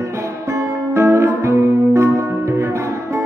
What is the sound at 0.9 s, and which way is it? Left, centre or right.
Music, right.